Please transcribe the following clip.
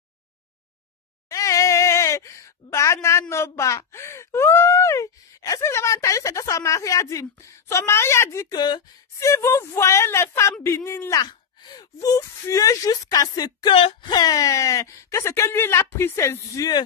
Hey, Bananoba. Oui. Est-ce que vous avez entendu ce que son mari a dit? Son mari a dit que si vous voyez les femmes bénines là, vous fuyez jusqu'à ce que lui, il a pris ses yeux.